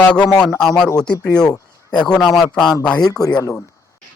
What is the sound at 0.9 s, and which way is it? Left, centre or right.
A man's voice, centre.